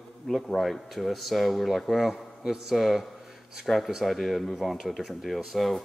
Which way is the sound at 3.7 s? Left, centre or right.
Centre.